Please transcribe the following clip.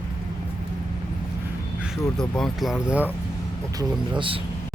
Şurada banklarda oturalım biraz.